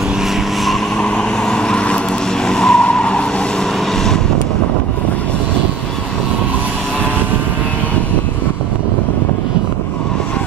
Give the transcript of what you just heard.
(no speech)